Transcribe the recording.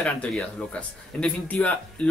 Hagan teorías locas. En definitiva,